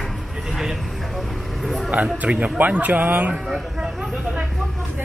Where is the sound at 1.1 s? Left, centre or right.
Centre.